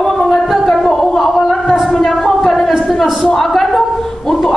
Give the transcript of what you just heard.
Mengatakan bahawa orang-orang lantas menyamakan dengan setengah soal gandum untuk.